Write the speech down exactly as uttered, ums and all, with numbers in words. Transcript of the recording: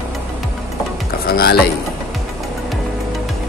Kakangalay.